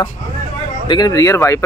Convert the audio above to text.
लेकिन rear wiper.